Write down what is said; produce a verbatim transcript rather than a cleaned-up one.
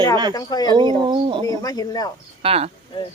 แล้วก็จังค่อยอันนี้ดอกนี่มาเห็นแล้ว ค่ะ เออ